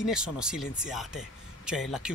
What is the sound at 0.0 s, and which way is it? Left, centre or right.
Speech, centre.